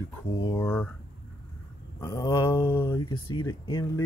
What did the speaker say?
Core. Oh, you can see the inlet.